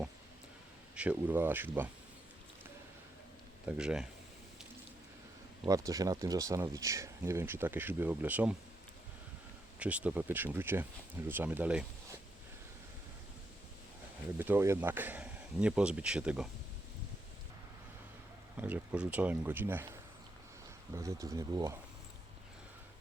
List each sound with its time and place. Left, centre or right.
0.9 s speech: centre
3.7 s speech: centre
5.6 s speech: centre
9.7 s speech: centre
14.3 s speech: centre
18.5 s speech: centre
20.9 s speech: centre